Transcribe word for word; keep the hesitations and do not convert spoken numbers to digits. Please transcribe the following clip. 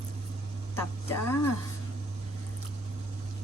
ตับจ้า